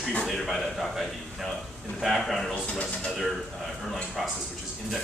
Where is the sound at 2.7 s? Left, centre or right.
Centre.